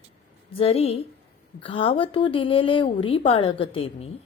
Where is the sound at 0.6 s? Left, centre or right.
Left.